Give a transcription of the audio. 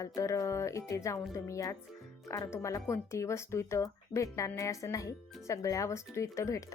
तर इथे जाऊन तुम्ही याच, कारण तुम्हाला कोणतीही वस्तू इथं भेटणार नाही असं नाही, सगळ्या वस्तू इथं भेटतात.